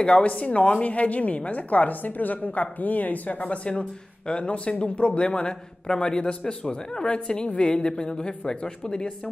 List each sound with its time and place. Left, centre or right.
0.0 s a woman's voice: left